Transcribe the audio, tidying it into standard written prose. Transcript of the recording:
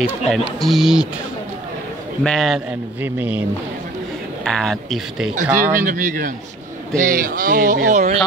And eat, men and women, and if they come, Do you mean the migrants? They will